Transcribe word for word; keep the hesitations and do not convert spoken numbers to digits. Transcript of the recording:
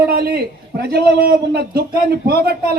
చూడాలి, ప్రజలలో ఉన్న దుఃఖాన్ని పోగొట్టాలి.